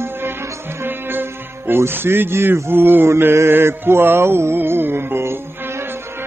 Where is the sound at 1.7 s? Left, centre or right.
Right.